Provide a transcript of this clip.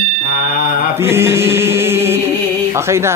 Happy. Okay na.